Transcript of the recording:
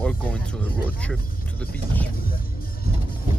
Or going to a road trip to the beach.